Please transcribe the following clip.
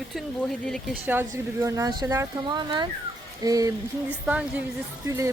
Bütün bu hediyelik eşyacı gibi görünen şeyler tamamen Hindistan cevizi sütüyle.